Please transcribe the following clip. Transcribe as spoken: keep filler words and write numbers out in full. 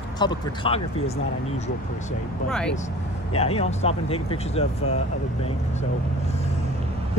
Public photography is not unusual per se, but Right. just, yeah, you know, stopping and taking pictures of, uh, of a bank. So.